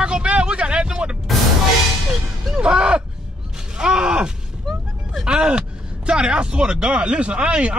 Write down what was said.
Taco Bell, we got to ask them what the. Toddy, I swear to God, listen, I ain't.